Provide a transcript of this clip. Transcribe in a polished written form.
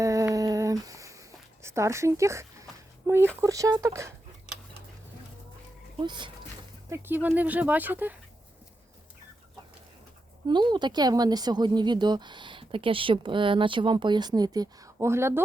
Старшеньких моїх курчаток. Ось такі вони вже, бачите? Ну, таке в мене сьогодні відео, таке, щоб наче вам пояснити оглядове.